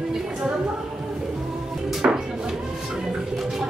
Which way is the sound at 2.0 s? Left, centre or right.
Right.